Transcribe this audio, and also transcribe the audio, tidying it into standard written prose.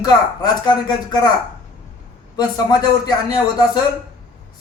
का राजकारण करा, पण समाजावरती अन्याय होत असेल.